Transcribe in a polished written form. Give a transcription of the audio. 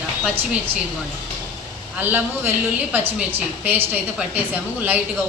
పచ్చిమిర్చి ఇదిగోండి, అల్లము వెల్లుల్లి పచ్చిమిర్చి పేస్ట్ అయితే పట్టేసాము. లైట్గా.